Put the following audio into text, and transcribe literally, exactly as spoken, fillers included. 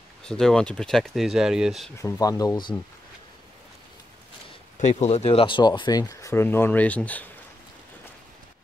So I do want to protect these areas from vandals and people that do that sort of thing for unknown reasons.